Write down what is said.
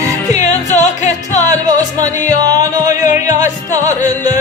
Pienso que tal vez mañana yo ya estaré.